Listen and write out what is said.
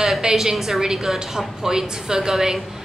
Beijing's a really good hub point for going